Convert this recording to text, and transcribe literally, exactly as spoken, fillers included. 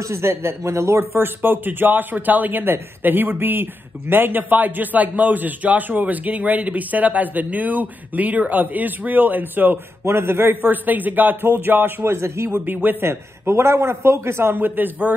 That, that when the Lord first spoke to Joshua, telling him that, that he would be magnified just like Moses. Joshua was getting ready to be set up as the new leader of Israel. And so one of the very first things that God told Joshua is that he would be with him. But what I want to focus on with this verse